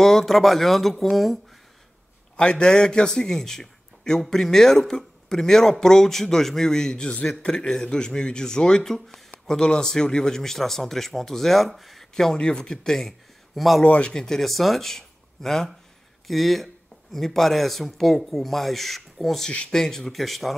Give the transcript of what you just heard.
Estou trabalhando com a ideia que é a seguinte: eu primeiro approach 2018, quando eu lancei o livro Administração 3.0, que é um livro que tem uma lógica interessante, né, que me parece um pouco mais consistente do que está.